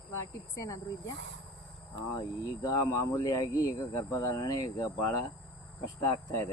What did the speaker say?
Tips ಏನಾದರೂ ಇದೆಯಾ? ಈಗ ಮಾಮೂಲಿಯಾಗಿ ಈಗ ಗರ್ಭಧಾರಣೆ ಈಗ ಭಾಳ ಕಷ್ಟ ಆಗ್ತಾಯಿದೆ.